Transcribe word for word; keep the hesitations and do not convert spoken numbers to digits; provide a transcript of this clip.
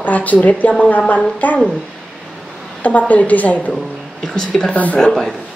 Prajurit yang mengamankan tempat balai desa itu. Itu sekitar tahun berapa itu?